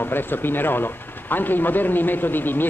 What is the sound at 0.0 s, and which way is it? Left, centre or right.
A man's voice, left.